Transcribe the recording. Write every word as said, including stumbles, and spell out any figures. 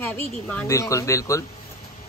Heavy demand. बिल्कुल बिल्कुल।